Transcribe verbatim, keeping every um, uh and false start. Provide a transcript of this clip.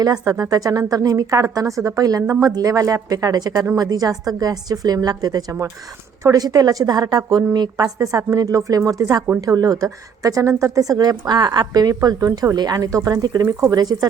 असतात ना, त्याच्यानंतर नेहमी काढताना सुद्धा पहिल्यांदा मधलेवाले आप्पे काढायचे, कारण मध्ये जास्त गॅसची फ्लेम लागते. त्याच्यामुळे थोडीशी तेलाची धार टाकून मी एक पाच ते सात मिनिट लो फ्लेमवरती झाकून ठेवलं होतं. त्याच्यानंतर ते सगळे आप्पे मी पलटून ठेवले आणि तोपर्यंत इकडे मी खोबऱ्याची चटणी.